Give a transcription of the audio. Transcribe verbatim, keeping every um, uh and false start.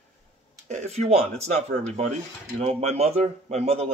If you want, it's not for everybody. You know, my mother, my mother.